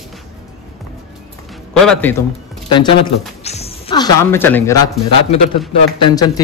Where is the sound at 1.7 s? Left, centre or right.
Centre.